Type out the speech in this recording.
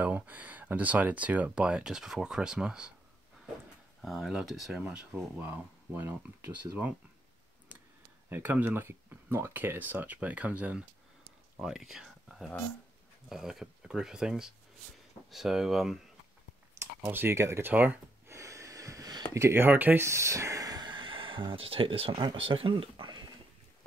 I decided to buy it just before Christmas. I loved it so much, I thought, wow, why not, just as well. It comes in like a, not a kit as such, but it comes in like a group of things. So obviously you get the guitar, you get your hard case. Just take this one out a second.